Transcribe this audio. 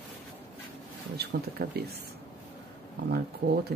Só de ponta cabeça. Ó, marcou, tá.